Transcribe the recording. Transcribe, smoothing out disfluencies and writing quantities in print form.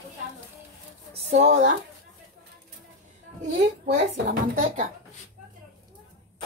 Soda y pues la manteca.